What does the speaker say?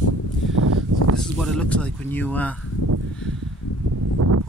So this is what it looks like when you